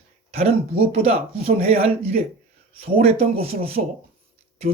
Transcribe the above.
다른 무엇보다 우선해야 할 일에 소홀했던 것으로서.